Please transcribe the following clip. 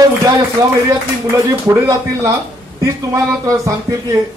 उद्या या स्लम एरियातली मुलं जी पुढे जातील ना, तीच तुम्हाला सांगतील की.